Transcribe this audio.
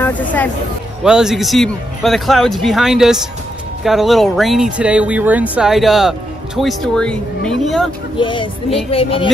What to say. Well, as you can see by the clouds behind us, got a little rainy today. We were inside Toy Story Mania. Yes, the Midway Mania.